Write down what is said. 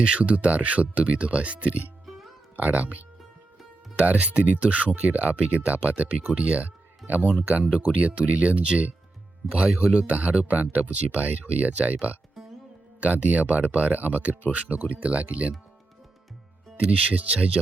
শুধু তার সদ্য বিধবা স্ত্রী আর আমি। তার স্ত্রী তো শোকের আবেগে দাপাদাপি করিয়া এমন কাণ্ড করিয়া তুলিলেন যে ভয় হইল তাহারও প্রাণটা বুঝি বাহির হইয়া যাইবা। কাঁদিয়া বারবার আমাকে প্রশ্ন করিতে লাগিলেন। তিনি স্বেচ্ছায়।